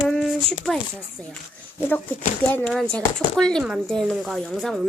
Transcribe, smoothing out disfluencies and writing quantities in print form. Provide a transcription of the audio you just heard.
슈퍼에서 샀어요. 이렇게 두 개는 제가 초콜릿 만드는 거 영상.